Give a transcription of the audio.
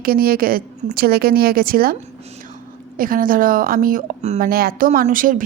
ছেলেকে নিয়ে গেছিলাম। এখানে ধরো আমি মানে এত মানুষের।